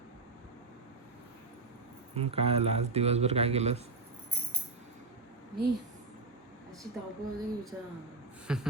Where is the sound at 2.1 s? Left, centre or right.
Centre.